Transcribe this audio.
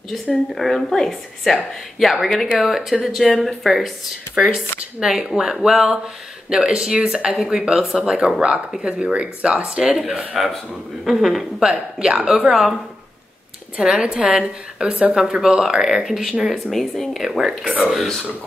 Just in our own place. So yeah, we're gonna go to the gym first. First night went well, no issues. I think we both slept like a rock because we were exhausted. Yeah, absolutely. But yeah, overall, 10 out of 10. I was so comfortable. Our air conditioner is amazing. It works. Oh, it is so cool.